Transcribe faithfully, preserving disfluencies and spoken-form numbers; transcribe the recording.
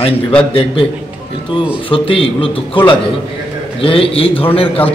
আইন বিভাগ দেখবে, কিন্তু সত্যিই এগুলো দুঃখ লাগে যে এই ধরনের কালচার।